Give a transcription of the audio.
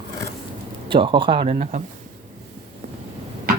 เจาะคร่าวๆเลยนะครับ